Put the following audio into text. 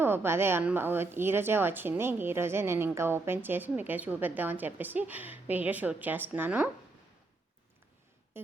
అదే ఈరోజే వచ్చింది. ఇంక ఈరోజే నేను ఇంకా ఓపెన్ చేసి మీకు చూపిద్దామని చెప్పేసి వీడియో షూట్ చేస్తున్నాను.